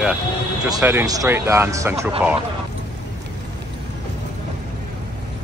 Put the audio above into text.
Yeah, just heading straight down Central Park.